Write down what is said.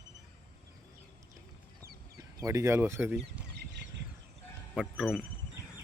வடிகால் வசதி மற்றும்.